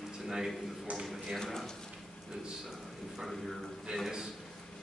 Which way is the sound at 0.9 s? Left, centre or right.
Right.